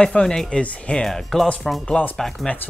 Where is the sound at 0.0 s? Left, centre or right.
Left.